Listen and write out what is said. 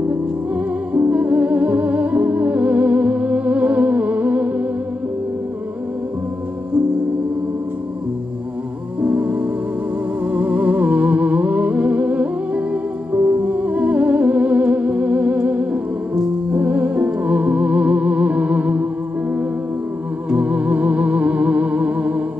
(no speech)